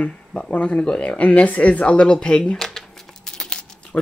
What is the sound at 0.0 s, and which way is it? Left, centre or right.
Speech, left.